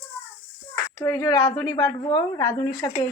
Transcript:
তো এই যে রাঁধুনি বাটবো, রাঁধুনির সাথে।